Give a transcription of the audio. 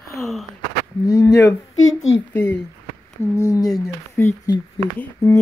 Nina Fifty Face. Nina Fifty Face.